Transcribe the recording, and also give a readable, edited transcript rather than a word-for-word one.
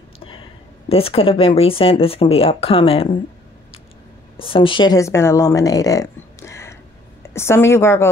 This could have been recent. This can be upcoming. Some shit has been illuminated. Some of you Virgos